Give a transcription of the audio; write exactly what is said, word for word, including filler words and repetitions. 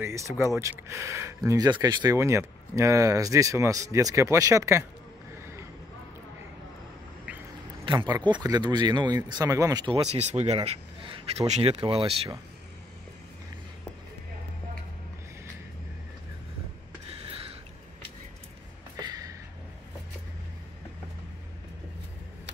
Есть уголочек. Нельзя сказать, что его нет. Здесь у нас детская площадка. Там парковка для друзей. Ну и самое главное, что у вас есть свой гараж, что очень редко в Аласио.